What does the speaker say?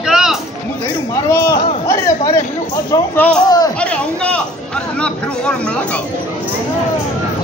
मूं जई रू मारवा। अरे बारे मिनख पाछो आऊंगा। अरे आऊंगा। अरे ना फिर और मिलेगा।